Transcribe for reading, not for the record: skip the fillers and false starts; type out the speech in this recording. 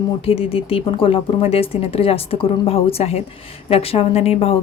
मोठी दीदी ती पण कोल्हापूरमध्ये असते, नाही तर जास्त करून भाऊच आहेत. रक्षाबंधन. भाऊ.